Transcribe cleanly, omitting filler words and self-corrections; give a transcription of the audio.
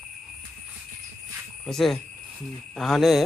হয়েছে। এখানে।